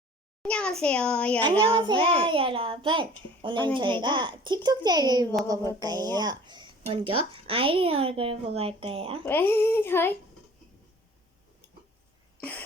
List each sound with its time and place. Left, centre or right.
0.4 s a child's voice: centre
1.4 s a child's voice: right
9.2 s speech: centre
12.4 s cough: centre